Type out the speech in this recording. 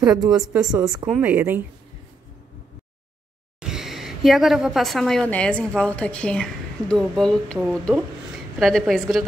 Para duas pessoas comerem. E agora eu vou passar maionese em volta aqui do bolo todo, pra depois grudar.